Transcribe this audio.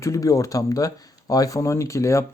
Bir ortamda iPhone 12 ile yaptığım.